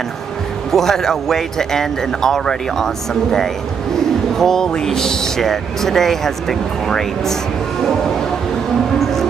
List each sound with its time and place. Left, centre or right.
0.7 s speech: centre